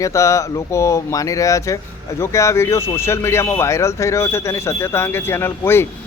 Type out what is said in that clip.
લોકો માની રહ્યા છે. જોકે આ વિડીયો સોશિયલ મીડિયામાં વાયરલ થઈ રહ્યો છે, તેની સત્યતા અંગે ચેનલ કોઈ